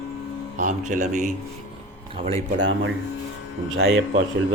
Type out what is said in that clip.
ஆம் செல்லமே, கவலைப்படாமல் உன் சாயப்பா சொல்வ.